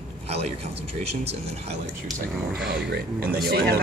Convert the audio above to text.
Highlight your concentrations and then highlight your second mortality rate. And then you'll end up